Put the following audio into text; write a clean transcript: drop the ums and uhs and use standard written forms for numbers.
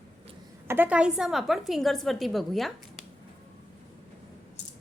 आता काही सम आपण फिंगर्सवरती बघूया.